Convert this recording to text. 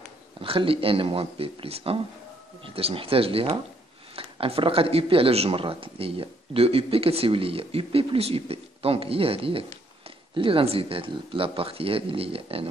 نخلي n moins p plus 1 حيتاش محتاج ليها. غنفرق هاد UP على جوج مرات، اللي هي deux UP كتساوي ليا UP plus UP. Donc هي هادي ياك اللي غنزيد هاد la partie هادي اللي هي n.